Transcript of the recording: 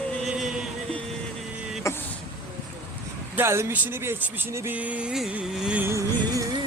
Gelmişini geçmişini bil.